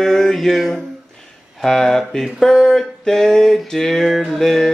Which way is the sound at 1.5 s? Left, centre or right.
Centre.